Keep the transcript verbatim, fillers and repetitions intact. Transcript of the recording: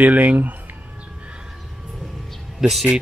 Sealing the seat.